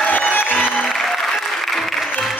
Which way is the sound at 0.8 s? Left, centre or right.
Centre.